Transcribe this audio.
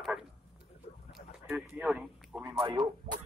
たり、衷心よりお見舞いを申し